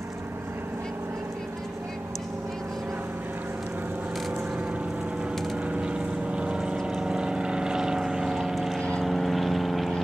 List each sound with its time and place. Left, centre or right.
5.7 s vehicle: centre
8.7 s vehicle: centre
9.0 s vehicle: centre